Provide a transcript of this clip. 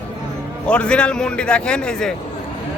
Original মুন্ডি দেখেন, এই যে।